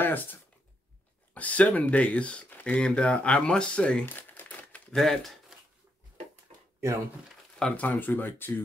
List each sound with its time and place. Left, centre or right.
0.0 s speech: left; by 4.0 s centre
4.0 s crumpling: left
4.9 s speech: centre
7.5 s speech: centre
7.8 s speech: left